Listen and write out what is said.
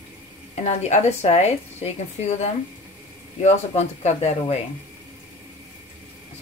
And on the other side, so you can feel them, you're also going to cut that away.